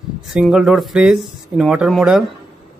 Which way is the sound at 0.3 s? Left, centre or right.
Centre.